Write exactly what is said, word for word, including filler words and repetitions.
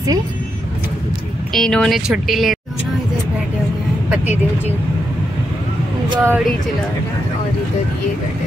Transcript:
से इन्होंने छुट्टी ले, दोनों इधर बैठे हुए हैं, पति देव जी गाड़ी चला रहे हैं और इधर ये बैठे।